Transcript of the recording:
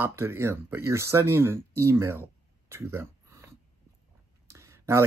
Opted in, but you're sending an email to them. Now, the